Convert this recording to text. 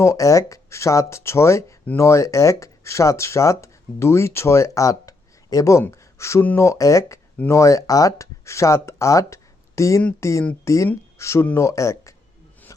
01769177268 এবং 01987833301।